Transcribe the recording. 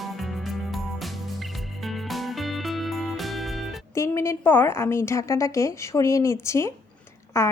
3 minute পর আমি ঢাকনাটাকে সরিয়ে নিচ্ছি। আর